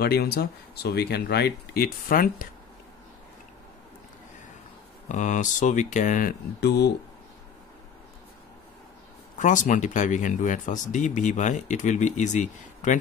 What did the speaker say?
अगाडि हुन्छ, so we can write it front. So we can do cross multiply, we can do at first db by, it will be easy,